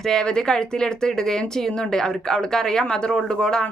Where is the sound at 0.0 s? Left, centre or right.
Centre.